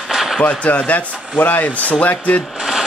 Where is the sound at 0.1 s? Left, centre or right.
Centre.